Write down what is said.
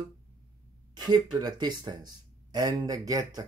Keep the distance and get